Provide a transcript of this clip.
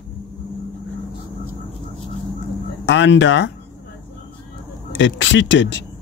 under a treated.